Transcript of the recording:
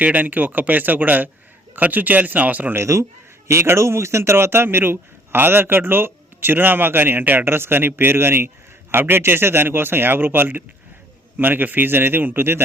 చేయడానికి ఒక్క పైసా కూడా ఖర్చు చేయాల్సిన అవసరం లేదు. ఈ గడువు ముగిసిన తర్వాత మీరు ఆధార్ కార్డులో చిరునామా కానీ, అంటే అడ్రస్ కానీ, పేరు కానీ అప్డేట్ చేస్తే దానికోసం 50 రూపాయలు మనకి ఫీజు అనేది ఉంటుంది.